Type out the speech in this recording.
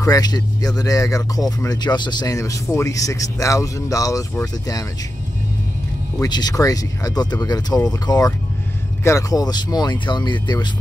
Crashed it the other day. I got a call from an adjuster saying there was $46,000 worth of damage, which is crazy. I thought they were going to total the car. I got a call this morning telling me that there was